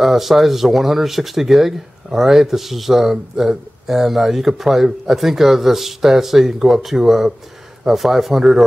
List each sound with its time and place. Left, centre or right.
0.0 s speech: centre